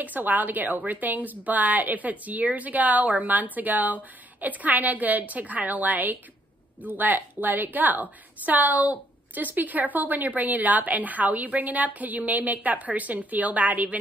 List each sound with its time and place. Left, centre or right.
0.0 s a woman's voice: right